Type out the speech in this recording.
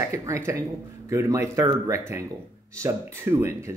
Second rectangle, go to my third rectangle, sub 2 in, because